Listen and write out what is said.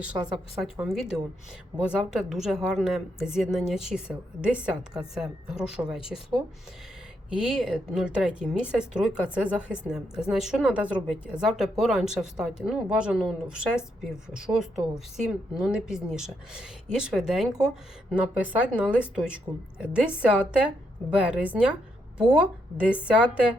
Вирішила записати вам відео, бо завтра дуже гарне з'єднання чисел. Десятка — це грошове число. І 03 місяць, тройка — це захисне. Значить, що треба зробити? Завтра пораньше встати, ну, бажано в 6, пів шостого, в 7, ну не пізніше. І швиденько написати на листочку 10 березня по 10.